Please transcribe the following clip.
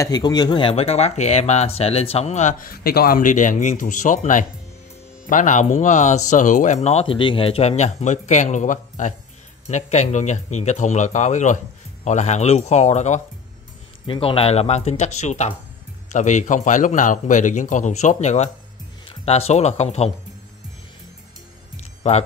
Thì cũng như hứa hẹn với các bác thì em sẽ lên sóng cái con âm ly đèn nguyên thùng xốp này. Bác nào muốn sở hữu em nó thì liên hệ cho em nha, mới keng luôn các bác. Đây, nét keng luôn nha, nhìn cái thùng là có biết rồi, gọi là hàng lưu kho đó các bác. Những con này là mang tính chất sưu tầm, tại vì không phải lúc nào cũng về được những con thùng xốp nha các bác, đa số là không thùng. Và.